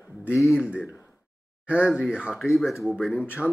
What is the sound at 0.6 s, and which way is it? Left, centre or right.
Speech, centre.